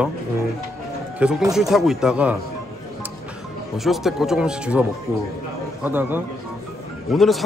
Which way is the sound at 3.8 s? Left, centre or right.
Centre.